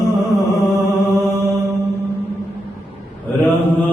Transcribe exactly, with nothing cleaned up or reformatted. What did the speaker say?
رہا۔